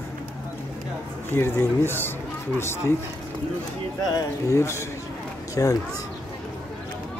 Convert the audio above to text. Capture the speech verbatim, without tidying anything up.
Girdiğimiz turistik bir kent.